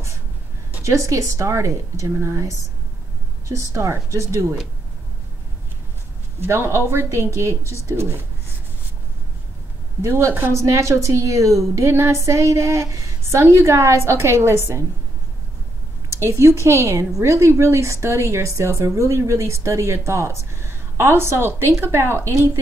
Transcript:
Just get started, Geminis. Just start. Just do it. Don't overthink it. Just do it. Do what comes natural to you. Didn't I say that? Some of you guys, okay, listen. If you can, really, really study yourself and really, really study your thoughts. Also, think about anything.